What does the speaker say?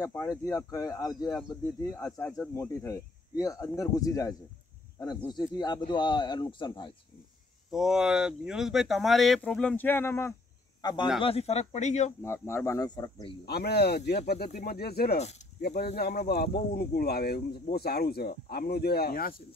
પાણીથી આ જે આ બધીથી આ સાઈઝ જ મોટી થઈ એ અંદર ઘૂસી જાય છે અને ઘૂસીથી આ બધું આ નુકસાન થાય છે. તો યુનુસભાઈ, તમારે એ પ્રોબ્લેમ છે આનામાં? આ બાંધવાથી ફરક પડી ગયો? મારા બાનો ફરક પડી ગયો. આમણે જે પદ્ધતિમાં જે છે ને એ પદ્ધતિ હમણાં બહુ અનુકૂળ આવે, બહુ સારું છે આમનું જે.